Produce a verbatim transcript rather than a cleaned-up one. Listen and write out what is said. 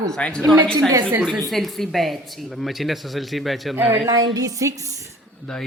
ഇമ്മച്ചിന്റെ S S L C batch. അമ്മച്ചിന്റെ S S L C batch. Ninety six. ഇതാ.